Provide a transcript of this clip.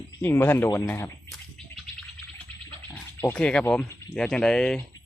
ยิงบ่ทันโดนนะครับ โอเคครับผม เดี๋ยวจังได